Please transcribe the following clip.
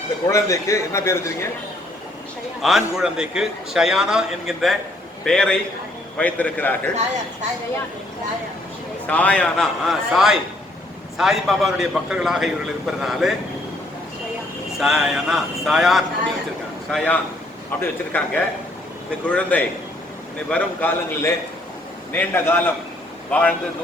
இந்த குழந்தைக்கு என்ன பேர் வச்சிருக்கீங்க? ஆண் குழந்தைக்கு ஷயானா என்கின்ற பெயரை வைத்திருக்கிறார்கள். சாயானா, சாய் பாபாவுடைய பக்தர்களாக இவர்கள் இருப்பதனால சாயானா, சாயான் அப்படி வச்சிருக்காங்க. சாயான் அப்படி வச்சிருக்காங்க. இந்த குழந்தை வரும் காலங்களிலே நீண்ட காலம் வாழ்ந்து.